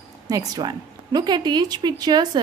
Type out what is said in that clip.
Next one. Look at each picture.